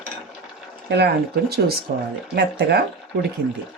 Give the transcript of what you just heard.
ఇలా అనుకుని చూసుకోవాలి, మెత్తగా ఉడికింది.